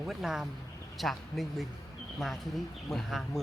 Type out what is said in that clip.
เวียดนามจากninh Bình มาที่นี่เมื่อ